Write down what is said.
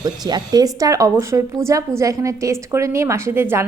করছি। আর টেস্টার অবশ্যই পূজা, পূজা এখানে টেস্ট করে নিয়ে মাসিদের জানা।